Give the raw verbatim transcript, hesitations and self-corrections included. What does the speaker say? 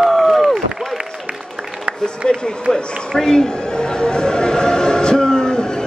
Wait, wait. The special twist. Three, two.